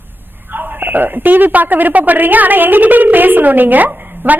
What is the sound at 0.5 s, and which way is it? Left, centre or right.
A woman's voice, right.